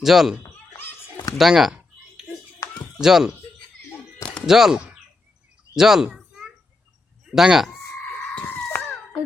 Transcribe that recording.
জল, ডাঙা, জল, জল, জল, ডাঙা।